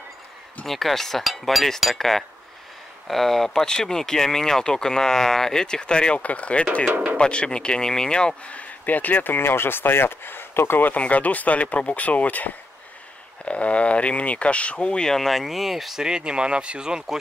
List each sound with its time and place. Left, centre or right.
0.7 s speech: centre
8.5 s speech: left
11.0 s speech: left
15.1 s speech: centre
16.0 s speech: centre